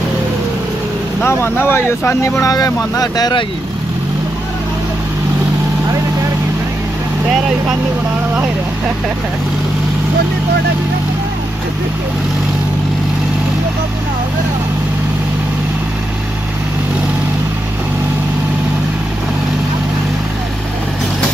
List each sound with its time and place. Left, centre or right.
1.2 s speech: left
2.5 s speech: left